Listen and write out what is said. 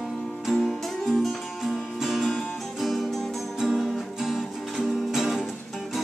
(no speech)